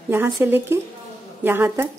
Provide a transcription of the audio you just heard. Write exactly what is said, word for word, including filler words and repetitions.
यहाँ से लेके यहाँ तक।